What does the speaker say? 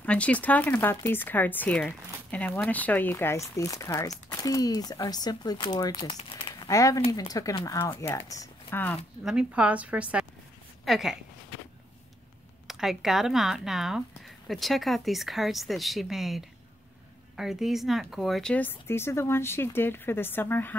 And she's talking about these cards here. And I want to show you guys these cards. These are simply gorgeous. I haven't even taken them out yet. Let me pause for a second. Okay. I got them out now. But check out these cards that she made. Are these not gorgeous? These are the ones she did for the summer.